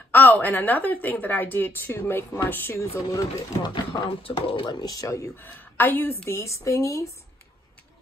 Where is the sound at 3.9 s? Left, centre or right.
Left.